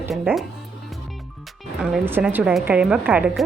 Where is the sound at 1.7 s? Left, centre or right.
Centre.